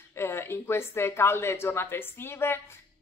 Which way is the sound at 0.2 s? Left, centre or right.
Left.